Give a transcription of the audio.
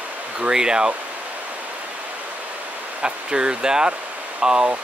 grayed out. After that, I'll